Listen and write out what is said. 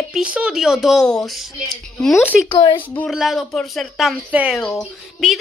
Episodio 2. Músico es burlado por ser tan feo.